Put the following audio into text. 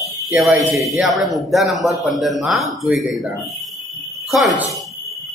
કહેવાય છે, જે આપણે મુદ્દા નંબર 15માં જોઈ ગયેલા. ખર્ચ.